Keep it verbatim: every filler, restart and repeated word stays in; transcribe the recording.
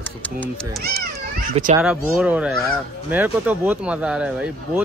सुकून से। बेचारा बोर हो रहा है यार, मेरे को तो बहुत मज़ा आ रहा है भाई, बहुत।